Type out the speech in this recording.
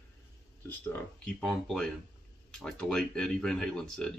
Just keep on playing. Like the late Eddie Van Halen said,